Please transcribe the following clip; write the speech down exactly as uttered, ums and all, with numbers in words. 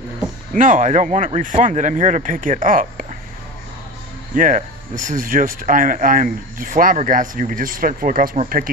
No, I don't want it refunded. I'm here to pick it up. Yeah, this is just, I'm, I'm flabbergasted you'd be disrespectful to a customer picking.